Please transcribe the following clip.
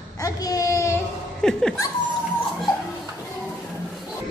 Okay.